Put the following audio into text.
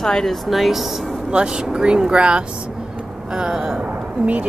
Side is nice, lush green grass.